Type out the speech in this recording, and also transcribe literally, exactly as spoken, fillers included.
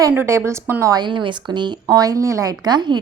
రెండు టేబుల్ స్పూన్ల ఆయిల్ని వేసుకుని ఆయిల్ని లైట్గా హీట్.